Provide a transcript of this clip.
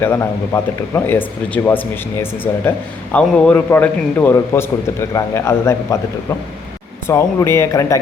தான் நாங்கள் இப்போ பார்த்துட்ருக்கோம். S, fridge, washing machine, ஏசின்னு சொல்லிட்டு அவங்க ஒரு ப்ராடக்ட்ன்ட்டு ஒரு ஒரு போஸ்ட் கொடுத்துட்ருக்காங்க. அதை தான் இப்போ பார்த்துட்ருக்கோம். ஸோ அவங்களுடைய கரண்ட்.